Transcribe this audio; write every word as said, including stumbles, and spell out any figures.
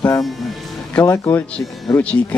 Там колокольчик ручейка.